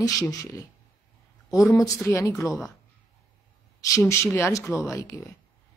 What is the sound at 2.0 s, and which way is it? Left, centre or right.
Speech, left.